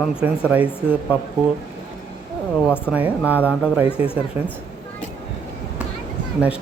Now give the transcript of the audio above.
Friends, rice పప్పు వస్తున్నాయి. నా దాంట్లో రైస్ వేసారు ఫ్రెండ్స్. నెక్స్ట్.